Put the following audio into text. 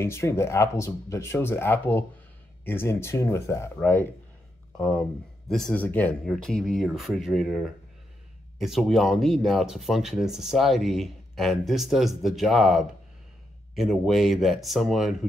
Mainstream. That shows that Apple is in tune with that, right? This is, again, your TV, your refrigerator. It's what we all need now to function in society. And this does the job in a way that someone who